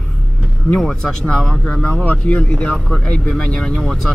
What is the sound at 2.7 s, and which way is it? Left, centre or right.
Speech, centre.